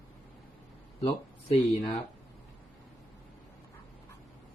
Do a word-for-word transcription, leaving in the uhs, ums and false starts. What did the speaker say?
ลบสี่นะครับ